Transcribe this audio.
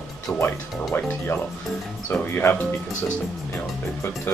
to white or white to yellow. So you have to be consistent. You know, they put